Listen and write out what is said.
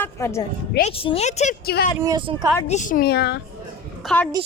Yapmadı. Rex, niye tepki vermiyorsun kardeşim ya? Kardeş.